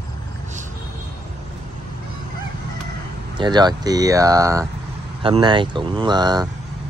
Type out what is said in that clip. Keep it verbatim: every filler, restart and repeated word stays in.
Dạ rồi thì à, hôm nay cũng à,